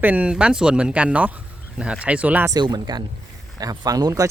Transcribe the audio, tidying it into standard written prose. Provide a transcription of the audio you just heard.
เป็นบ้านสวนเหมือนกันเนาะนะฮะใช้โซลาร์เซลล์เหมือนกัน นะครับฝั่งนู้นก็